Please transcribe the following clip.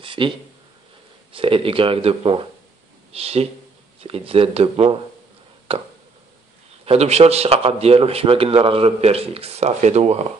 في I زائد y deux points j زائد z deux points k. هادو مشاو الاشتقاقات ديالهم حيت ما قلنا راه ال repère fixe، صافي هادو هو.